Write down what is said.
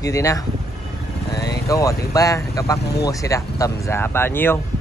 Như thế nào? Đấy, câu hỏi thứ ba, các bác mua xe đạp tầm giá bao nhiêu?